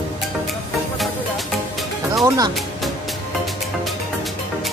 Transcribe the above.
Nakauna.